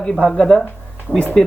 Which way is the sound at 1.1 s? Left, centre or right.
Right.